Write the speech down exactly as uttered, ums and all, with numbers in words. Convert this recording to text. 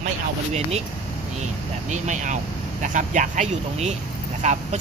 ไม่เอาบริเวณนี้นี่แบบนี้ไม่เอานะครับ อยากให้อยู่ตรงนี้นะครับเพราะ